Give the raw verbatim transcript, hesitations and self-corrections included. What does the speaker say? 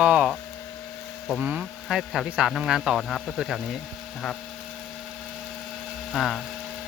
ก็ ผมให้แถวที่ สามทำงานต่อนะครับ ก็คือแถวนี้นะครับ อ่า